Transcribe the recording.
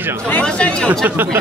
じゃん。